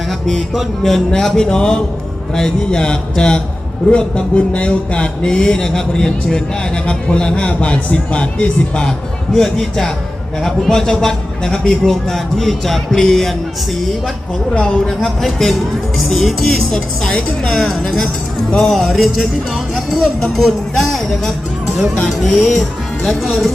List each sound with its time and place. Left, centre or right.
0.1 s a man's voice: centre
9.3 s a man's voice: centre
14.8 s speech: centre